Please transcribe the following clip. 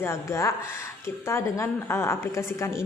Jaga kita dengan aplikasikan ini.